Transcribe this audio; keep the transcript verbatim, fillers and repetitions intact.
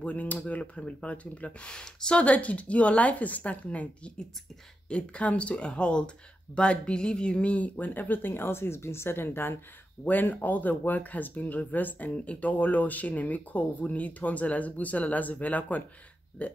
Inqubekelo phambili phakathi kwempilo, so that you, your life is stagnant, it's, it comes to a halt. But believe you me, when everything else has been said and done, when all the work has been reversed and itokoloshi nemikhovu neyithonzela zibuyisela la zivela khona.